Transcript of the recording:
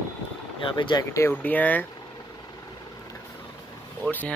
यहाँ पे जैकेटें हुडियाँ हैं। और।